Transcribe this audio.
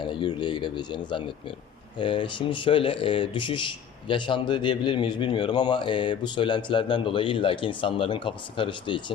Yani yürürlüğe girebileceğini zannetmiyorum. Şimdi şöyle düşüş yaşandı diyebilir miyiz bilmiyorum ama bu söylentilerden dolayı illaki insanların kafası karıştığı için.